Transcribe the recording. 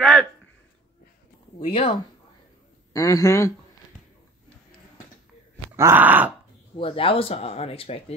We go. Mm-hmm. Ah! Well, that was unexpected.